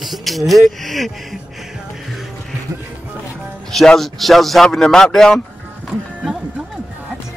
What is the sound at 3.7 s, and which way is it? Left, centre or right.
Speech, centre.